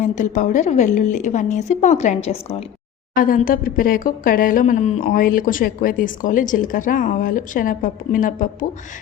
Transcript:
మెంతుల పౌడర్, వెల్లుల్లి ఇవన్నీ వేసి బాగా గ్రైండ్ చేసుకోవాలి. అదంతా ప్రిపేర్ అయ్యాక కడాయిలో మనం ఆయిల్ కొంచెం ఎక్కువే తీసుకోవాలి. జీలకర్ర, ఆవాలు, శనగపప్పు, మినపప్పు,